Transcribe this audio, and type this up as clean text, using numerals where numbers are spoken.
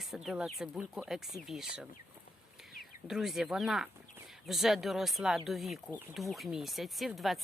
Висадила цибульку Exhibition. Друзі, вона вже доросла до віку 2 місяців.